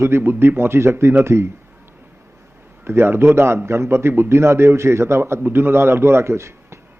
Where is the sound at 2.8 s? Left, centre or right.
Right.